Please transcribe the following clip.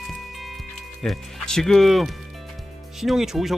예, 지금 신용이 좋으셔.